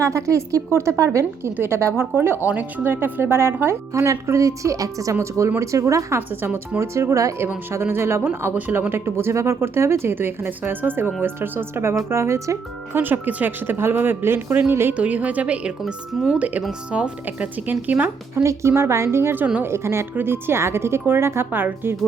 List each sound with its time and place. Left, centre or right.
0.0 s a woman's voice: right
1.5 s speech: right
2.5 s speech: right
5.1 s a woman's voice: right
6.1 s speech: right
6.7 s a woman's voice: right
7.7 s speech: right
13.0 s speech: right
14.9 s a woman's voice: right
17.7 s a woman's voice: right
18.4 s speech: right